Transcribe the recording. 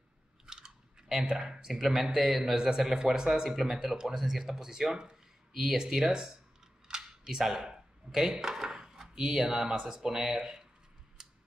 Entra. Simplemente no es de hacerle fuerza, simplemente lo pones en cierta posición y estiras y sale, ¿ok? Y ya nada más es poner.